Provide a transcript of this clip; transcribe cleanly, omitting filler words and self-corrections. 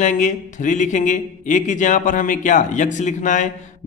लाएंगे 3 लिखेंगे, ए की जगह पर हमें क्या यक्स लिखना है।